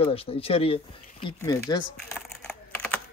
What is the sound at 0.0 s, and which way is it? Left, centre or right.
Speech, left.